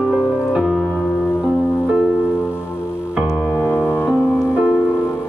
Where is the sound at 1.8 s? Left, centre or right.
Centre.